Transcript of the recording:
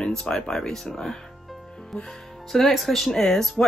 Inspired by recently. So the next question is, what